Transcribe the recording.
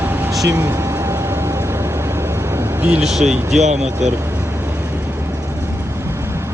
Чим більший діаметр.